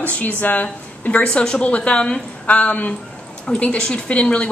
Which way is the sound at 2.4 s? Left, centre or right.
Left.